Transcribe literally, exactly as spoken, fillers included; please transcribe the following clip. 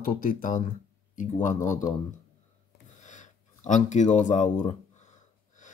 Tytan, Iguanodon, Ankylozaur.